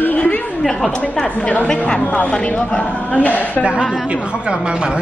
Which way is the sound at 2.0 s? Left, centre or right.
Left.